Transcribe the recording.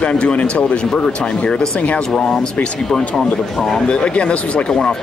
I'm doing Intellivision BurgerTime here. This thing has ROMs basically burnt onto the PROM. Again, this was like a one-off